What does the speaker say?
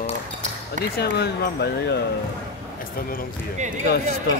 I think 现在 run by 那个 External 东西啊。那个 system。